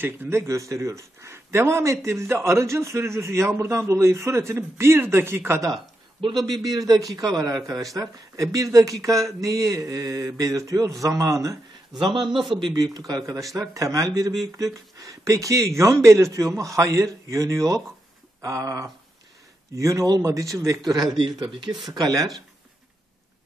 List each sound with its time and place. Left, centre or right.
0.0 s speech: right
0.4 s speech: right
6.3 s a man's voice: right
12.1 s a man's voice: centre
12.7 s a man's voice: right